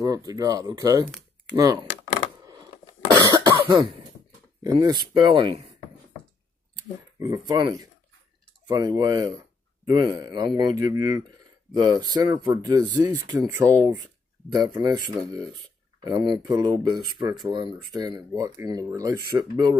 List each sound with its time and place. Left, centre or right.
0.0 s speech: centre
3.3 s cough: centre
4.6 s speech: centre
6.7 s speech: centre